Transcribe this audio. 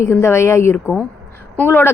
மிகுந்தவையாக இருக்கும். உங்களோட.